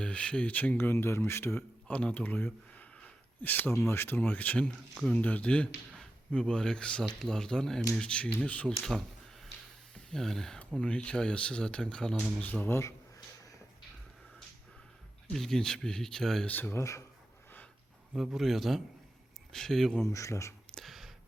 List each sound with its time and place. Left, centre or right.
0.0 s speech: centre; by 1.6 s left
1.9 s speech: centre; by 4.2 s left
4.2 s speech: left
8.6 s speech: centre
12.4 s speech: left
15.3 s speech: centre
16.5 s speech: left
18.3 s a man's voice: centre
20.1 s speech: left
20.7 s whispering: centre